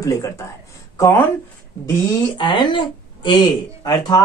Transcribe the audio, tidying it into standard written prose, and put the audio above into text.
Play करता है। कौन? DNA, अर्थात।